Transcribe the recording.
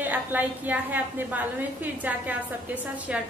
Apply किया है अपने बालों में, फिर जाके आप सबके साथ शेयर।